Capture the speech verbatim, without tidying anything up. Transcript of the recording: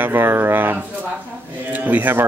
Have our um, we have our.